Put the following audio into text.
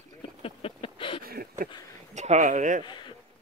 Ya va a ver.